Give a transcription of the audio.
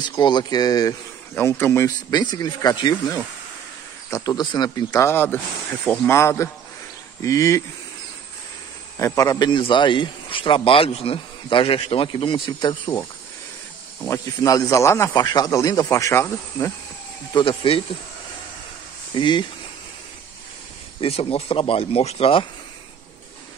Escola que é um tamanho bem significativo, né? Tá toda sendo pintada, reformada e parabenizar aí os trabalhos, né, da gestão aqui do município de Tejuçuoca. Vamos aqui finalizar lá na fachada, linda fachada, né? Toda feita. E esse é o nosso trabalho, mostrar.